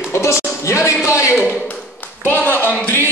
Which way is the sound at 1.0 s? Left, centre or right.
Left.